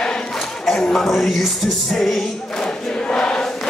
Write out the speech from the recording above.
And Mama used to say,